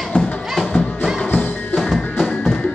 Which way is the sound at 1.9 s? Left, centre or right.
Centre.